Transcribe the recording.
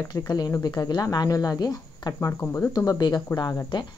Electrical ಏನೂ ಬೇಕಾಗಿಲ್ಲ, manual ಆಗಿ ಕಟ್ ಮಾಡ್ಕೊಬೋದು, ತುಂಬ ಬೇಗ ಕೂಡ ಆಗುತ್ತೆ.